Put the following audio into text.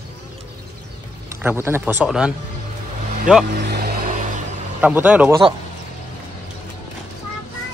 Rambutannya bosok dan. Yuk. Rambutannya udah bosok.